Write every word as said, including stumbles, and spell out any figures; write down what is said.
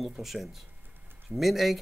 honderd procent. Dus min één.